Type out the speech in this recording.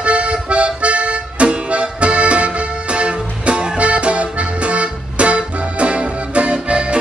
(no speech)